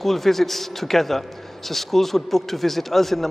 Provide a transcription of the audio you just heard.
School visits together. So schools would book to visit us in the